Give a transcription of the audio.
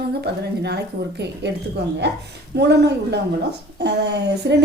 15 நாளைக்கு ஒருக்க எடுத்துக்கோங்க. மூலநோய் உள்ளவங்களும் சிறுநீர்.